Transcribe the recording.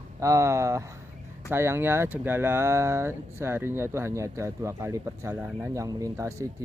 Sayangnya Jenggala seharinya itu hanya ada 2 kali perjalanan yang melintasi di